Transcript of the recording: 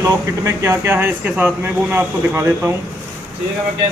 Lock kit में क्या क्या है इसके साथ में वो मैं आपको दिखा देता हूँ। ठीक है, मैं।